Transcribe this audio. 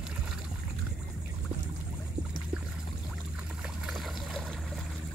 (no speech)